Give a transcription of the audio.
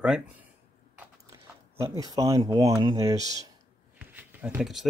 Right? Let me find one. There's, I think it's